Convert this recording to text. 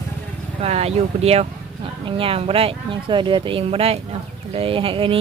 ว่าอยู่ผู้เดียวเนาะยังย่างบ่ได้ยังช่วยเหลือตัวเองบ่ได้เนาะก็เลยให้เอ้ย